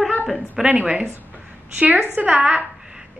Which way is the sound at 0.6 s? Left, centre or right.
Right.